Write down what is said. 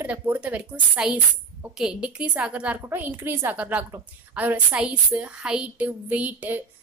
பொறுத்த வரைக்கும் size, okay, degrees ஆகிறதா இருக்கட்டும், இன்க்ரீஸ் ஆகிறதா இருக்கட்டும், அதோட size, height, weight.